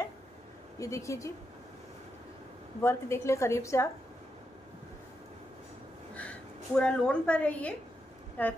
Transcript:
ये देखिए जी, वर्क देख ले करीब से आप, पूरा लोन पर है ये।